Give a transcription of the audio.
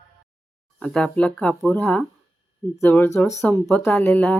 आता आपला कापूर हा जवळजवळ संपत आलेला.